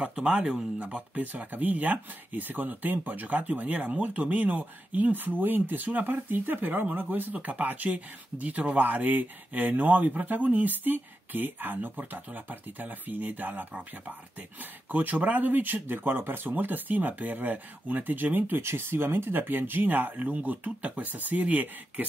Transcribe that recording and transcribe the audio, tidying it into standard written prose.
Fatto male, una botta penso alla caviglia. Il secondo tempo ha giocato in maniera molto meno influente sulla partita, però il Monaco è stato capace di trovare nuovi protagonisti che hanno portato la partita alla fine dalla propria parte. Coach Obradovic, del quale ho perso molta stima per un atteggiamento eccessivamente da piangina lungo tutta questa serie che